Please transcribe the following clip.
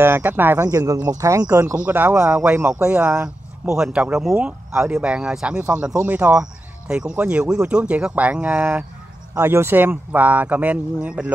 Cách nay khoảng chừng gần một tháng kênh cũng có đã quay một cái mô hình trồng rau muống ở địa bàn xã Mỹ Phong, thành phố Mỹ Tho. Thì cũng có nhiều quý cô chú anh chị các bạn vô xem và comment bình luận.